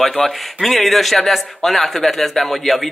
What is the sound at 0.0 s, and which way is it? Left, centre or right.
Speech, centre.